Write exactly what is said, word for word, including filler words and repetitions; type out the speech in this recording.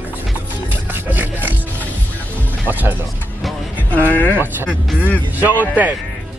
Watch out now. Watch out. Show them.